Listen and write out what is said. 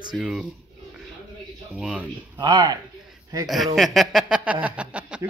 2, 1. All right. Hey, cut over. You.